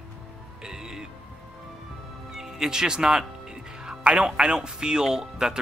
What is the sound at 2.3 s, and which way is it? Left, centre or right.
Speech, centre.